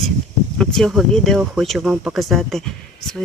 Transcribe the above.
Цього відео хочу вам показати свою.